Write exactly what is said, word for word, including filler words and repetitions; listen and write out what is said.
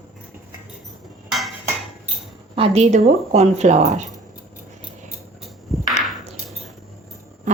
আর দিয়ে দেবো কর্নফ্লাওয়ার।